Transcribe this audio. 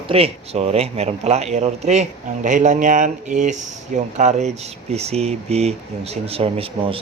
3. Sorry, meron pala error 3. Ang dahilan niyan is yung carriage PCB, yung sensor mismo.